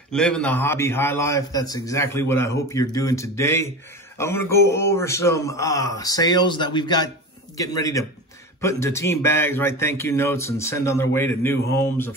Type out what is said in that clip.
Living the hobby high life. That's exactly what I hope you're doing today. I'm going to go over some sales that we've got getting ready to put into team bags, write thank you notes, and send on their way to new homes.